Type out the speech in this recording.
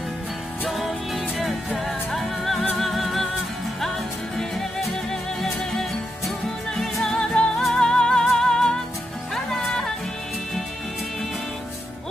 놓이는 자 마음에 문을 열어 사랑이.